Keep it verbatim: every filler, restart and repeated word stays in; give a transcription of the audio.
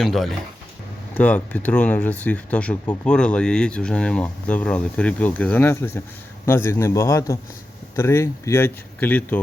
Далі. Так, Петровна вже своїх пташок попорила, яєць вже нема. Забрали, перепілки занеслися. У нас їх небагато. три-п'ять кліток.